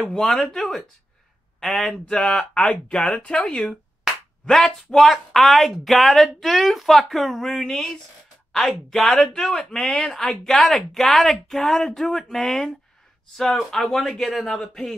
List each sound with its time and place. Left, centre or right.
0.1 s speech: centre
2.0 s speech: centre